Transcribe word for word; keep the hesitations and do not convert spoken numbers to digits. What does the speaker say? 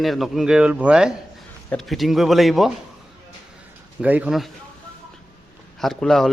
নতুন gear oil ভৰাই ইয়াত ফিটিং কৰিব লাগিব। গাড়ীখনৰ হাত খোলা হ'লে।